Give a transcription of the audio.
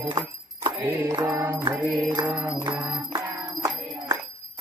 Hare Ram Hare Ram Ram.